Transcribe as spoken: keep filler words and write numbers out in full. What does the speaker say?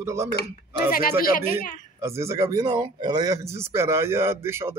Lá mesmo. Às vezes Mas a Gabi ia ganhar. Às vezes a Gabi não. Ela ia desesperar e ia deixar o